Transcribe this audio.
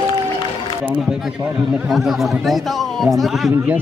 आउनुभएको छ विभिन्न ठाउँ जग्गाबाट र हाम्रो कति पनि।